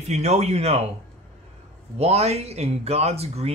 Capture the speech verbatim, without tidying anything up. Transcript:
If you know, you know. Why in God's green